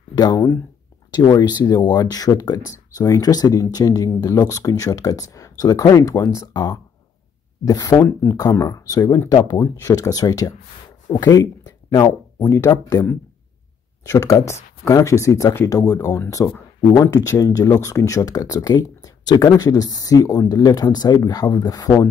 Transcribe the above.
down to where you see the word shortcuts. So we're interested in changing the lock screen shortcuts. So the current ones are the phone and camera. So you're going to tap on shortcuts right here. Okay, now when you tap them shortcuts, you can actually see it's actually toggled on. So we want to change the lock screen shortcuts. Okay, so you can actually see on the left hand side we have the phone.